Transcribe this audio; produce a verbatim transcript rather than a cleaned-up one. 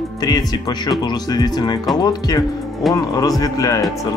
Третий по счету уже соединительной колодки, он разветвляется.